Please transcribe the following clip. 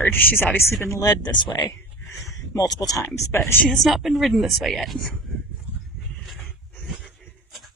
She's obviously been led this way multiple times, but she has not been ridden this way yet.